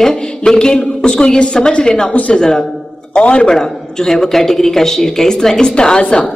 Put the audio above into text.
है, लेकिन उसको ये समझ लेना उससे जरा और बड़ा जो है वो कैटेगरी का शिर्क है। इस तरह इस्तिआज़ा।